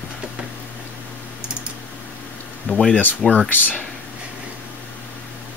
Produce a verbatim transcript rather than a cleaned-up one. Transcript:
The way this works.